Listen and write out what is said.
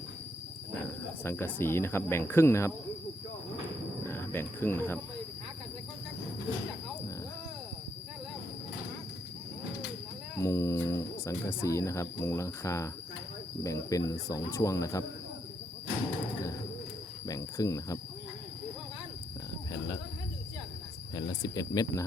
สังกะสีนะครับ แบ่งครึ่งนะครับ แบ่งครึ่งนะครับ มุงสังกะสีนะครับ มุงหลังคา แบ่งเป็น 2 ช่วงนะครับ แบ่งครึ่งนะครับ แผ่นละ 11 เมตรนะ